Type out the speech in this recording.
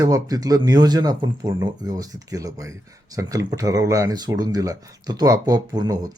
बाबतीतलं नियोजन आपण पूर्ण व्यवस्थित केलं पाहिजे. संकल्प ठरवला आणि सोडून दिला तर तो आपोआप पूर्ण होत.